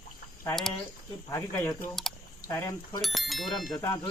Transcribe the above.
ત્યારે એ ભાગી ગયું હતું. ત્યારે એમ થોડીક દૂર એમ જતાં.